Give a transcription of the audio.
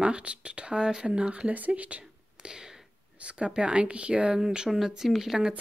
Total vernachlässigt. Es gab ja eigentlich schon eine ziemlich lange